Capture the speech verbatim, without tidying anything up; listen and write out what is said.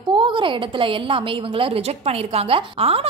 போகிற இடத்துல எல்லாமே இவங்கள ரிஜெக்ட் பண்ணிருக்காங்க. ஆனா